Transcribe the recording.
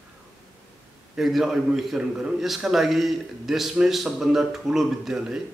एक दिन अभिमुखीकरण गऱ्यौँ। यसका लागि देशमै सबभन्दा ठुलो विद्यालय।